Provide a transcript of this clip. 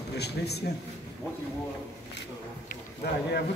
Пришли все. Вот его. Да, я.